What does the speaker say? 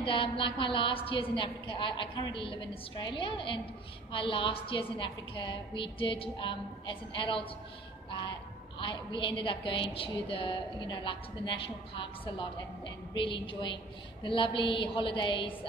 Like my last years in Africa, I currently live in Australia, and my last years in Africa, we did, as an adult, we ended up going to the, like to the national parks a lot and really enjoying the lovely holidays.